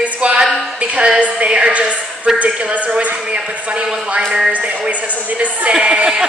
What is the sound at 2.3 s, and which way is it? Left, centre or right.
Speech, centre.